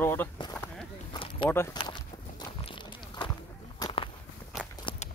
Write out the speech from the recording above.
പോട്ടെ പോട്ടെ.